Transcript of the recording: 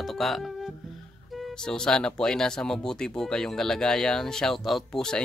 Katuka. So sana po ay nasa mabuti po kayong kalagayan. Shout out po sa